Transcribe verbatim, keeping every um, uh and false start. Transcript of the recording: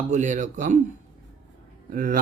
বলি এরকম।